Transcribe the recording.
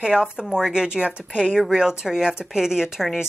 Pay off the mortgage, you have to pay your realtor, you have to pay the attorneys.